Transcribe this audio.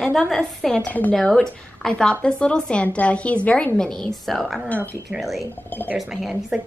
And on a Santa note, I thought this little Santa, he's very mini, so I don't know if you can really, like there's my hand. He's like